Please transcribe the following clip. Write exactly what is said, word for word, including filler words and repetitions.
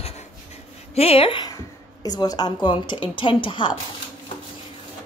Here is what I'm going to intend to have.